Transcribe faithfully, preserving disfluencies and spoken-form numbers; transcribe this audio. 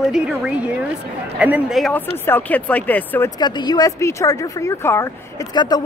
To reuse. And then they also sell kits like this. So it's got the U S B charger for your car. It's got the